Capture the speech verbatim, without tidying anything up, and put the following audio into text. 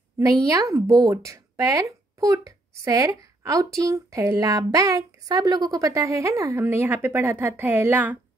नैया बोट, पैर फुट, सैर आउटिंग, थैला बैग, सब लोगों को पता है, है ना, हमने यहाँ पे पढ़ा था थैला।